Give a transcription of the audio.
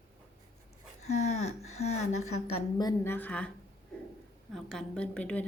55นะคะ กันเบิ้ลนะคะ เอากันเบิ้ลไปด้วย